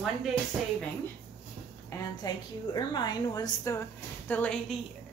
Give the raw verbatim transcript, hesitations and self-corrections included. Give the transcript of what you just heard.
One day saving, and thank you, Ermine was the, the lady.